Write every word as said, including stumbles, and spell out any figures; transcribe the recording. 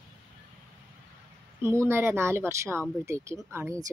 മൂന്നര നാല് വർഷം ആകുമ്പോഴത്തേക്കും ആണ് ഈ.